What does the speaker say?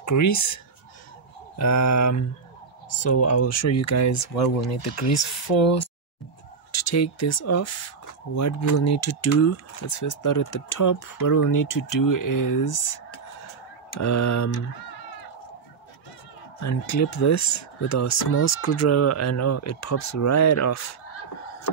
Grease. So I will show you guys what we'll need the grease for. To take this off, what we'll need to do, let's first start at the top. What we'll need to do is unclip this with our small screwdriver, and oh, it pops right off.